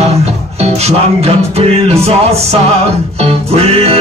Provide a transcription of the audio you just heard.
Шланг от пылесоса.